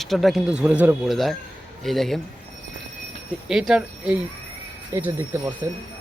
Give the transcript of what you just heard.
কিন্তু ঝরে ঝরে পড়ে যায়। এই দেখেন, এটা দেখতে পাচ্ছেন।